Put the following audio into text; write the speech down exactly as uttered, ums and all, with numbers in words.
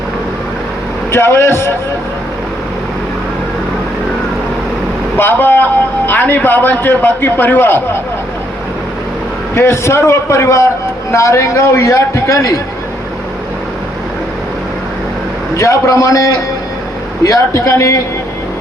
ज्यावेळेस बाबा आणि बाबांचे बाकी परिवार, हे सर्व परिवार नारायणगाव या ठिकाणी ज्याप्रमाणे या ठिकाणी.